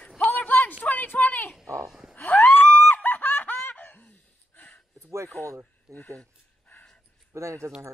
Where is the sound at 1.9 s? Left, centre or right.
Centre.